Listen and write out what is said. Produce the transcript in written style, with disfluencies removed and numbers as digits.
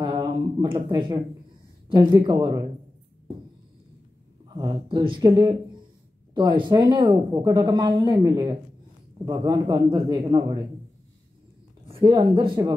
मतलब पेशेंट जल्दी कवर हो। हाँ, तो इसके लिए तो ऐसा ही नहीं, वो फोकट का माल नहीं मिलेगा, तो भगवान को अंदर देखना पड़ेगा। तो फिर अंदर से।